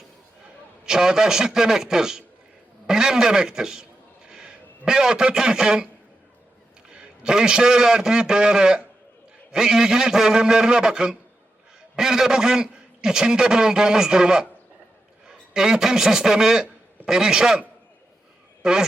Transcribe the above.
Çağdaşlık demektir. Bilim demektir. Bir Atatürk'ün gençlere verdiği değere ve ilgili devrimlerine bakın. Bir de bugün içinde bulunduğumuz duruma. Eğitim sistemi perişan.